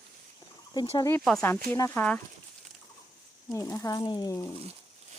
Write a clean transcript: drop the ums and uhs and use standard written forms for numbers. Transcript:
เป็นเชอรี่ปลอดสารพิษนะคะ นี่นะคะนี่